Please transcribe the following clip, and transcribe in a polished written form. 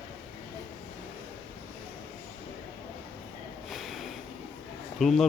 Durumlar.